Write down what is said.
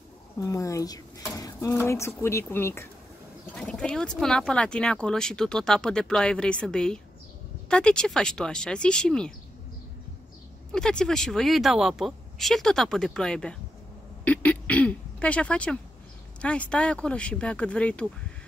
Măi, măi, țucuricu mic. Adică eu îți pun apă la tine acolo și tu tot apă de ploaie vrei să bei? Dar de ce faci tu așa? Zi și mie. Uitați-vă și voi, eu îi dau apă și el tot apă de ploaie bea. Pe așa facem? Hai, stai acolo și bea cât vrei tu.